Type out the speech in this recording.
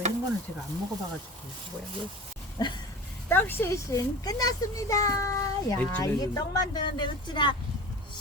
한 거는 제가 안 먹어봐가지고. 뭐야? 떡실신 끝났습니다. 야, 이게 떡 만드는데 어찌나.